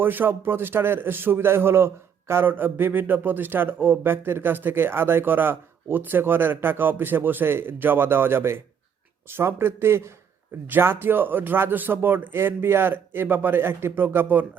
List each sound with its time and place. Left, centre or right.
0.0 s a man's voice: right